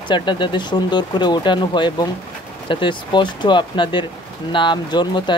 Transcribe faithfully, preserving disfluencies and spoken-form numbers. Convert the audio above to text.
পিকচারটা যাতে সুন্দর করে ওঠানো হয় এবং যাতে স্পষ্ট আপনাদের নাম, জন্ম।